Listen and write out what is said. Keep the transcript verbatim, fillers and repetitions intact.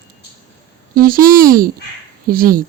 রি, রি।